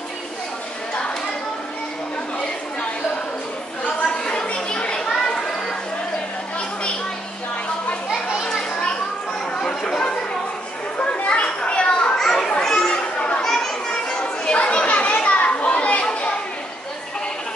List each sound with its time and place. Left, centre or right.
4.0 s chatter: left
5.2 s a sound: left
9.6 s a sound: centre
11.0 s children playing: left
12.2 s children playing: centre
14.2 s children playing: left